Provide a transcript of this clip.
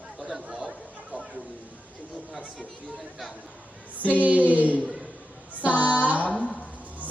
ก็ต้องขอขอบคุณทุกๆภาคส่วนที่ให้การ 4 3